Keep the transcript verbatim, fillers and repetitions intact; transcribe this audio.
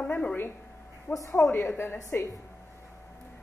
Memory was holier than a Sith.